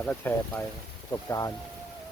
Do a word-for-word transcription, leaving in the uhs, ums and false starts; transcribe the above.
ก็แชร์ไปประสบการณ์